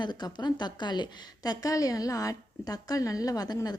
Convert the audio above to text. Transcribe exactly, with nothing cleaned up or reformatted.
அதுக்கப்புறம் தக்காளி தக்காளி நல்லா ஆட் தக்காளி நல்லா வதங்கினதுக்கு.